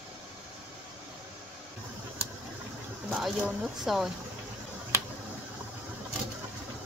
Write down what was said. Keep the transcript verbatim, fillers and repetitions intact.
Bỏ vô nước sôi.